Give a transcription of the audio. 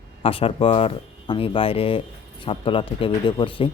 আসার পর আমি বাইরে সাততলা থেকে ভিডিও করছি।